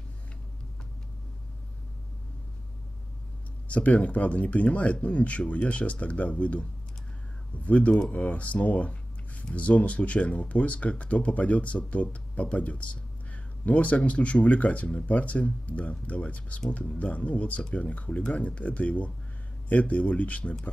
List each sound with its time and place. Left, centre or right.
3.6 s speech: left